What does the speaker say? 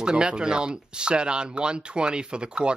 The metronome set on 120 for the quarter.